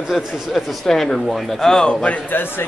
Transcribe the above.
It's a standard one. That but it does say.